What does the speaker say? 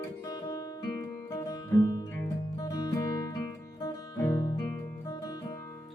(no speech)